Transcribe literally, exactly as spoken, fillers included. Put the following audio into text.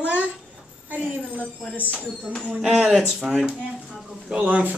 I didn't even look what a scoop I'm going. Ah, that's fine. Yeah, I'll go. Go along for.